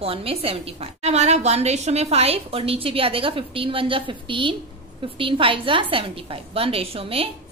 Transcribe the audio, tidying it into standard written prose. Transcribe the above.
में 75। हमारा 1 रेशो में 5 और नीचे भी आ जाएगा 15 1 जा 15, 15 5 जा 75, 1 रेशो में।